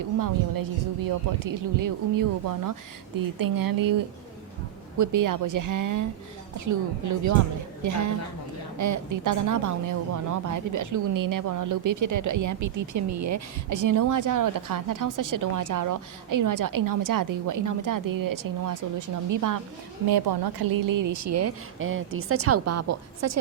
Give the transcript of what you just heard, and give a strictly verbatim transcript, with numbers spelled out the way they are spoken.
ဦးမောင်ရင်ကိုလည်းရည်စူးပြီးတော့ပေါ့ဒီအလှလေးကိုဦးမျိုးကိုပေါ့နော်ဒီသင်္ကန်းလေးဝတ်ပေးရပေါ့ရဟန်းအလှဘယ်လိုပြောရမလဲရဟန်းအဲဒီသာသနာဘောင်ထဲကိုပေါ့နော်ဘာဖြစ်ဖြစ်အလှအနေနဲ့ပေါ့နော်လုပ်ပေးဖြစ်တဲ့အတွက်အရမ်းပီတိဖြစ်မိရဲ့အရင်တုန်းကကျတော့တခါနှစ်ထောင့်ဆယ့်ရှစ်တုန်းကကျတော့အဲ့တုန်းကကျတော့အိမ်ထောင်မကျသေးဘူးပေါ့အိမ်ထောင်မကျသေးတဲ့အချိန်တုန်းကဆိုလို့ရှိရင်တော့မိဘမဲ့ပေါ့နော်ကလေးလေးတွေရှိရဲအဲဒီဆယ့်ခြောက်ပါးပေါ့။